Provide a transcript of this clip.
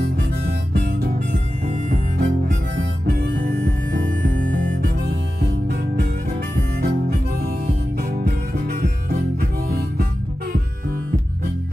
(no speech)